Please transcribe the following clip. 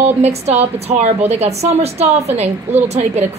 Mixed up. It's horrible. They got summer stuff and then a little tiny bit of